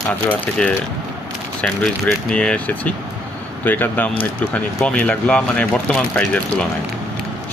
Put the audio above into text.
আজোয়া থেকে sandwich bread নিয়ে এসেছি। তো এটার দাম একটুখানি কমই লাগলো, মানে বর্তমান প্রাইসের তুলনায়।